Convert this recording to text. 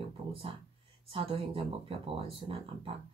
봉사, 사도행전 목표 보완 순환 안팎.